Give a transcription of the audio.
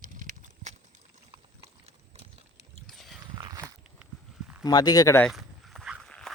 मादी खेकडा आहे.